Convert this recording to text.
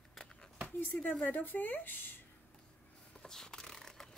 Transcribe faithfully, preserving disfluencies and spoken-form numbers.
You see the little fish?